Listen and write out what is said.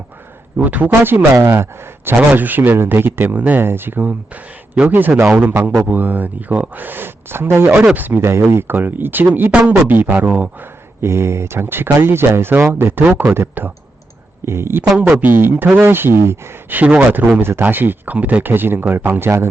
요 두 가지만 잡아주시면 되기 때문에 지금 여기서 나오는 방법은 이거 상당히 어렵습니다. 여기 걸 지금 이 방법이 바로 장치 관리자에서 네트워크 어댑터, 이 방법이 인터넷이 신호가 들어오면서 다시 컴퓨터에 켜지는 걸 방지하는.